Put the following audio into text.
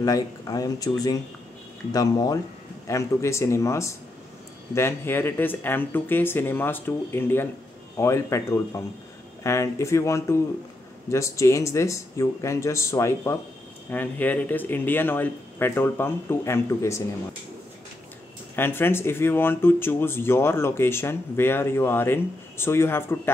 Like I am choosing the mall, M2K Cinemas. Then here it is M2K Cinemas to Indian Oil Petrol Pump. And if you want to just change this, you can just swipe up, and here it is Indian Oil Petrol Pump to M2K Cinema. And friends, if you want to choose your location where you are in, so you have to